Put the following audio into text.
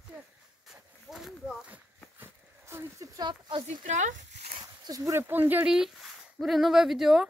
Bomba. Tolik si přát a zítra, což bude pondělí, bude nové video.